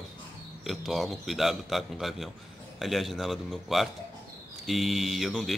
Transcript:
Eu tomo cuidado, tá, com o gavião. Ali é a janela do meu quarto. E eu não deixo.